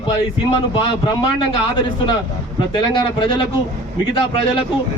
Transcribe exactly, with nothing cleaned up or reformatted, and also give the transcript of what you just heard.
ఈ సినిమాను బాగా బ్రహ్మాండంగా ఆదరిస్తున్న తెలంగాణ ప్రజలకు, మిగతా ప్రజలకు.